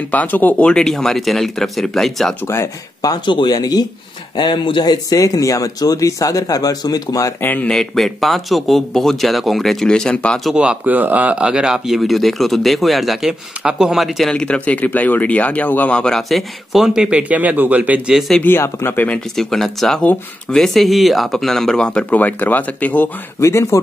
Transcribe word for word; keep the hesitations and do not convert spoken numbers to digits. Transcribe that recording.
पांचों को ऑलरेडी हमारे चैनल की तरफ से रिप्लाई जा चुका है। पांचों को यानी कि मुजाहिद शेख, नियामत चौधरी, सागर खारवार, Sumit Kumar and net bat, पांचों को बहुत ज्यादा कॉन्ग्रेचुलेशन। पांचों को आपको अगर आप ये वीडियो देख रहे हो तो देखो यार जाके, आपको हमारे चैनल की तरफ से एक रिप्लाई ऑलरेडी आ गया होगा। वहां पर आपसे फोन पे, पेटीएम या गूगल पे जैसे भी आप अपना पेमेंट रिसीव करना चाहो वैसे ही आप अपना नंबर वहां पर प्रोवाइड करवा सकते हो। With in.